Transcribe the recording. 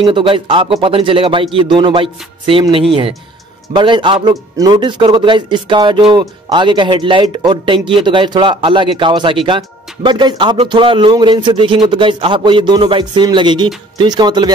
तो गाइस आपको पता नहीं चलेगा भाई कि ये दोनों बाइक सेम नहीं है। बट गाइस आप लोग नोटिस करोगे तो गाइस इसका जो आगे का हेडलाइट और टंकी है तो गाइस थोड़ा अलग है कावासाकी का। बट गाइस आप लोग थोड़ा लॉन्ग रेंज से देखेंगे तो गाइस आपको ये दोनों बाइक सेम लगेगी। तो इसका मतलब।